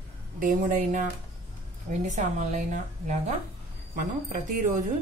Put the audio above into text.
దేవుడైనా వెండి సామాన్లైనా ఇలాగా మనం ప్రతిరోజు.